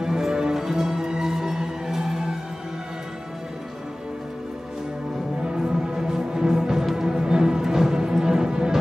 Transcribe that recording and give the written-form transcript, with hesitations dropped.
(no speech)